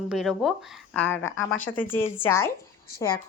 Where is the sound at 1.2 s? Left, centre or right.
Left.